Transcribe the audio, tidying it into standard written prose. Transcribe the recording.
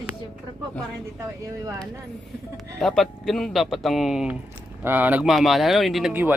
Siyempre po, para hindi tayo iiwanan. Dapat, ganun dapat ang nagmamahal, ano, hindi naghiwalay.